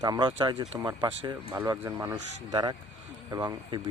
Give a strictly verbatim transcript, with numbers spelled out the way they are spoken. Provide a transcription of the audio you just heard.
তো আমরাও চাই যে তোমার পাশে ভালো একজন মানুষ দাঁড়াক এবং এই।